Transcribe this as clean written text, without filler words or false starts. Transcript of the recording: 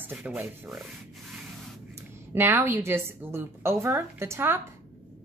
Of the way through. Now you just loop over the top.